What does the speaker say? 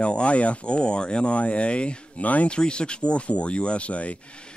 California, 93644 USA.